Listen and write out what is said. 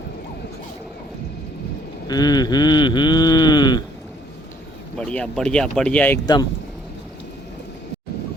हम्म हम्म हम्म बढ़िया बढ़िया बढ़िया एकदम.